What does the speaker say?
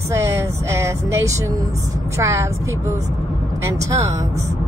Says as nations, tribes, peoples, and tongues.